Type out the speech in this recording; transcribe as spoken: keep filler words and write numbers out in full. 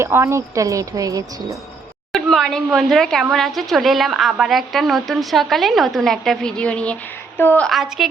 অনেকটা লেট হয়ে গেছিলো। গুড মর্নিং বন্ধুরা, কেমন আছো? চলে এলাম আবার একটা নতুন সকালে নতুন একটা ভিডিও নিয়ে। তো আজকে।